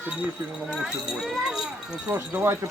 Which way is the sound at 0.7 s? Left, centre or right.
Centre.